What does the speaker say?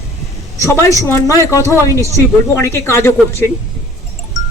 সবাই সমান নয়, কথাও আমি নিশ্চয়ই বলবো, অনেকে কাজও করছেন।